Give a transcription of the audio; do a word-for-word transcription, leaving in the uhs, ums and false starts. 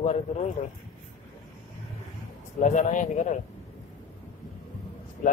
Keluar itu Rul. Sebelah sananya juga, Rul. Sebelah.